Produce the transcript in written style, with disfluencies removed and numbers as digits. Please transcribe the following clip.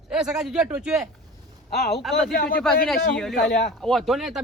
એ સગા જીજો ટોચે. હા, આવું આ બધી ટોચે ભાગી નાખી, લ્યો. વાંધો નહીં.